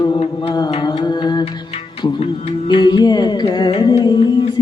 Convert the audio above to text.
புண்ணிய கரை.